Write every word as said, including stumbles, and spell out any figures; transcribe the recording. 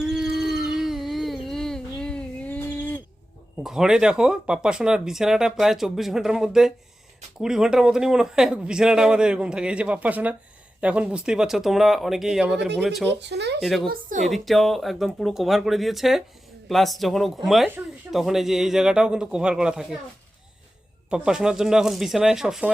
ঘরে দেখো পাপ্পা সোনার বিছানাটা প্রায় চব্বিশ ঘন্টার মধ্যে কুড়ি ঘন্টার মতনই মনে হয় বিছানাটা আমাদের এরকম থাকে। এই যে পাপ্পা সোনা, এখন বুঝতেই পারছো তোমরা অনেকেই আমাদের বলেছো, এই দেখো এদিকটাও একদম পুরো কভার করে দিয়েছে, প্লাস যখন ও ঘুমায় তখন এই যে এই জায়গাটাও কিন্তু কভার করা থাকে। পাপ্পা সোনার জন্য এখন বিছানায় সবসময়।